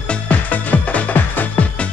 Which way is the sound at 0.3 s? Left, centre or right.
Left.